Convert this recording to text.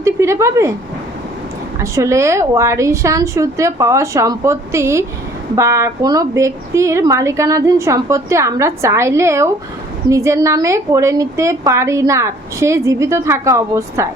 ফিরে পাবে? আসলে ওয়ারিশান সূত্রে পাওয়া সম্পত্তি বা কোনো ব্যক্তির মালিকানাধীন সম্পত্তি আমরা চাইলেও নিজের নামে করে নিতে পারি না সে জীবিত থাকা অবস্থায়।